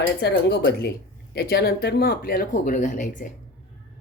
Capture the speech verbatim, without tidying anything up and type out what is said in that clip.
डाळ्याचा रंग बदलेल, त्याच्यानंतर मग आपल्याला खोबरं घालायचं आहे.